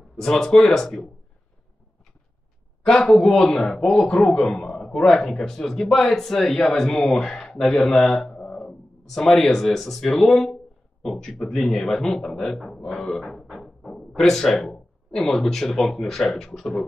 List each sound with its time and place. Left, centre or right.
0.2 s a man's voice: centre
2.8 s a man's voice: centre
8.4 s music: left
9.1 s a man's voice: centre
13.3 s a sound: centre
15.1 s a man's voice: centre